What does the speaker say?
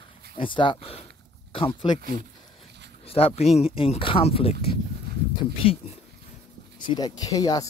And stop conflicting. Stop being in conflict, competing. See, that chaos.